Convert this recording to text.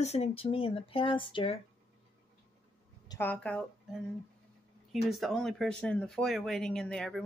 Listening to me and the pastor talk out, and he was the only person in the foyer waiting in there.